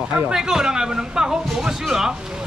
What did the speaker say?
还有。八个人来无200块，无要收了。